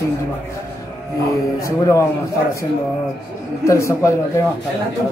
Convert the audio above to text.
Íntima. Seguro vamos a estar haciendo 3 o 4 temas para.